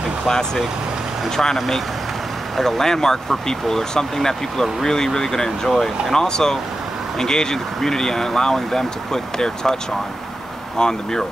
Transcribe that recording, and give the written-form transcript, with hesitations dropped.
Classic and trying to make like a landmark for people or something that people are really, really going to enjoy, and also engaging the community and allowing them to put their touch on the mural.